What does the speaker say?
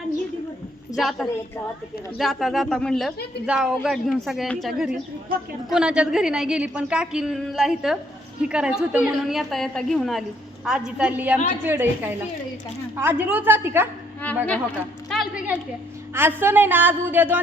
जाता जाता जाता म्हणलं जावं गाठ घेऊन सगळ्यांच्या घरी. कोणाच्याच घरी नाही गेली, पण काकींला इथं ही करायचं होतं म्हणून येता येता घेऊन आली. आजी चालली आमची पेढ ऐकायला. आजी रोज जाते का बघा हो का? काल बी गेलते. आज सण आहे ना, आज उद्या दोन.